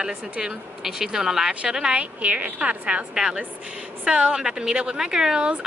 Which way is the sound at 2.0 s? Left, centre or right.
Right.